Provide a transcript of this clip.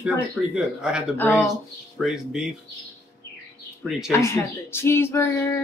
It was pretty good. I had the braised beef. Pretty tasty. I had the cheeseburger.